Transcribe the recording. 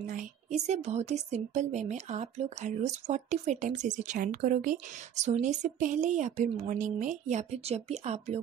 है। इसे बहुत ही सिंपल वे में आप लोग हर रोज़ 45 टाइम्स इसे चैंट करोगे, सोने से पहले या फिर मॉर्निंग में या फिर जब भी आप लोग।